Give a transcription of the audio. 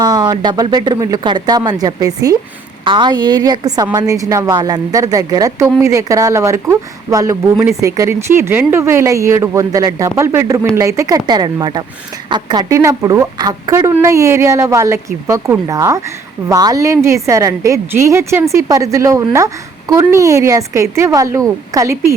Double bedroom ఇల్లు కడతామని చెప్పేసి ఆ ఏరియాకు సంబంధించిన వాళ్ళందరి దగ్గర 9 ఎకరాల వరకు వాళ్ళు భూమిని సేకరించి 2700 డబల్ బెడ్రూమ్ ఇండ్లు అయితే కట్టారనమాట. ఆ కట్టినప్పుడు అక్కడున్న ఏరియాల వాళ్ళకి ఇవ్వకుండా వాళ్ళేం చేశారంటే GHMC పరిధిలో ఉన్న కొన్ని ఏరియాస్కి అయితే వాళ్ళు కలిపి.